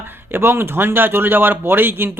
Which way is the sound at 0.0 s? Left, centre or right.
Right.